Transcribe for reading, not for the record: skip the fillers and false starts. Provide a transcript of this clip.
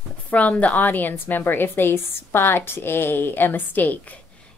From the audience member if they spot a mistake.